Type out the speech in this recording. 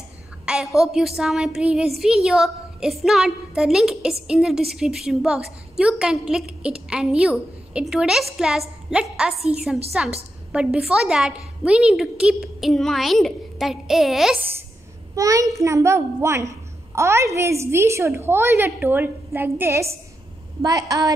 I hope you saw my previous video. If not, the link is in the description box. You can click it and view. In today's class, let us see some sums. But before that, we need to keep in mind that is point number 1. Always we should hold the tool like this by our